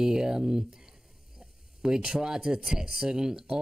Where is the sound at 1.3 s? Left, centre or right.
Right.